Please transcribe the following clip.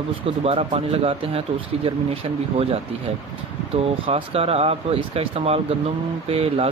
उसको दोबारा पानी लगाते हैं तो उसकी जर्मिनेशन भी हो जाती है। तो ख़ासकर आप इसका इस्तेमाल गंदम पे।